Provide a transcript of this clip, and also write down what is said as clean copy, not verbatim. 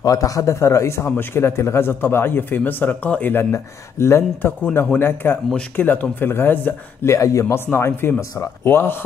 وتحدث الرئيس عن مشكلة الغاز الطبيعي في مصر قائلا: لن تكون هناك مشكلة في الغاز لأي مصنع في مصر.